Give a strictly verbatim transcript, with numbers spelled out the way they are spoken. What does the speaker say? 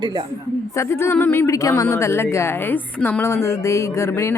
സത്യത്തിൽ നമ്മൾ മീൻ പിടിക്കാൻ വന്നതല്ല ഗൈസ്, നമ്മൾ വന്നത് ദേ ഈ ഗർഭിണീനെ.